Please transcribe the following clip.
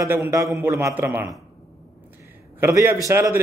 ഉണ്ടാകുമ്പോൾ മാത്രമാണ്. ഹൃദയ വിശാലത.